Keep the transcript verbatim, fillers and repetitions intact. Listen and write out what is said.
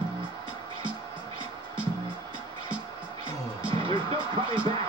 There's no coming back.